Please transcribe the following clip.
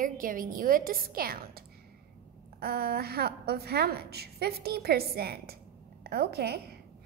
We're giving you a discount. Of how much? 50%. Okay.